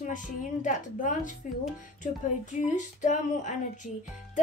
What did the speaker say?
Machine that burns fuel to produce thermal energy.